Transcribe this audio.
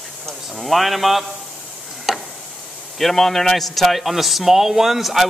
And line them up. Get them on there nice and tight. On the small ones, I